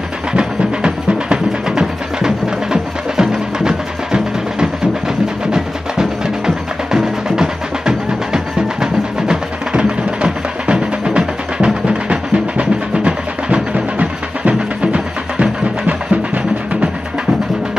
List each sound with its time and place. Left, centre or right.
0.3 s music: centre